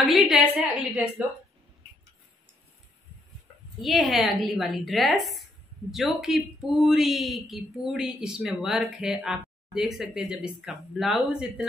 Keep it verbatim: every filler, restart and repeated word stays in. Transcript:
अगली ड्रेस है, अगली ड्रेस लो। ये है अगली वाली ड्रेस जो कि पूरी की पूरी इसमें वर्क है। आप देख सकते हैं जब इसका ब्लाउज इतना।